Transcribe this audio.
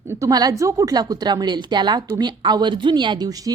तुम्हाला जो कुठला कुत्रा मिळेल त्याला तुम्ही आवर्जून या दिवशी.